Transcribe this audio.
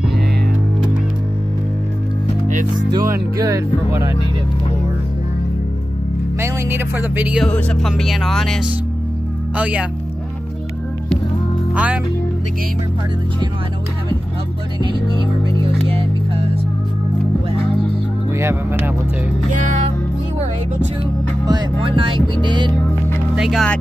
And it's doing good for what I need it for. Mainly need it for the videos, if I'm being honest. Oh yeah. I'm the gamer part of the channel. I know we haven't uploaded any gamer videos yet because, well, we haven't been able to. Yeah, we were able to, but one night we did. They got